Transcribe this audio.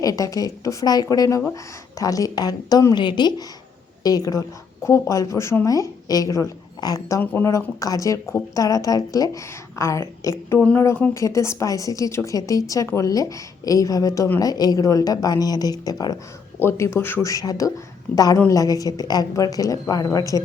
এটাকে একটু ফ্রাই করে নেবো, তাহলে একদম ready egg roll. খুব অল্প সময়ে এগ রোল, একদম কোনো রকম কাজের খুব তাড়া থাকলে আর একটু অন্যরকম খেতে স্পাইসি কিছু খেতে ইচ্ছা করলে এইভাবে তোমরা এগ রোলটা বানিয়ে দেখতে পারো। অতীব সুস্বাদু, দারুণ লাগে খেতে, একবার খেলে বারবার খেতে।